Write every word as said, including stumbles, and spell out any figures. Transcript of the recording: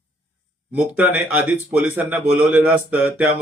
मुक्ताने आधीच पोलिसांना बोलवलेलं असतं, त्यामुळे.